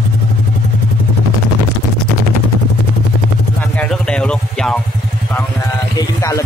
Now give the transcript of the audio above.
Lăn ra rất đều luôn, giòn. Còn khi chúng ta lên.